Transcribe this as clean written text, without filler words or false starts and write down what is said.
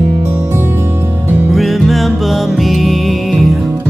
Remember me.